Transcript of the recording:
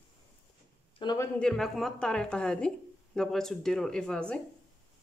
أنا بغيت ندير معكم هاد الطريقة هذه، الا بغيتو ديروا ال évasé.